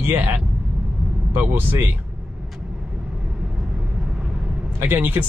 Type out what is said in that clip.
Yet, but we'll see. Again, you can